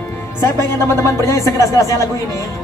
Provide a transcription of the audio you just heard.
Saya pengen teman-teman bernyanyi sekeras-kerasnya lagu ini.